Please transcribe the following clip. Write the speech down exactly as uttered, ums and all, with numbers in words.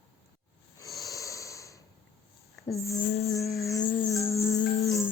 Zzz.